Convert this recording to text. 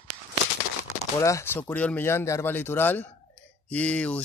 Hola, sóc Oriol Millán d'Arba Litoral i us